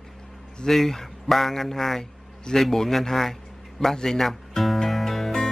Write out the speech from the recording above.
Dây 3 ngăn 2, dây 4 ngăn 2, bát dây 5.